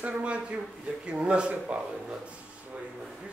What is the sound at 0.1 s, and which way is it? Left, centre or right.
Speech, centre.